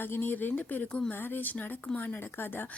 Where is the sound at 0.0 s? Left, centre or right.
Left.